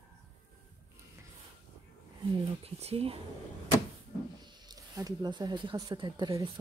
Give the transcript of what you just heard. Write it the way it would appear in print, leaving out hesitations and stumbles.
Hello Kitty. هاد البلاصة هادي خاصة تاع الدراري.